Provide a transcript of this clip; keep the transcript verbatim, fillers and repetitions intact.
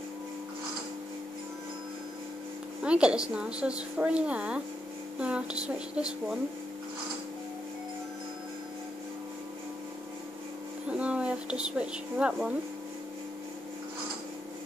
I get this now, so there's three there. Now I have to switch this one. But now we have to switch that one.